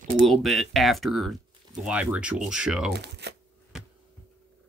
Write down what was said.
A little bit after the Live Ritual show.